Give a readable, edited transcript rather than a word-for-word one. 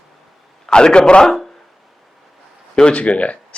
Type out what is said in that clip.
அதுக்கப்புறம் யோசிச்சுக்கோங்க.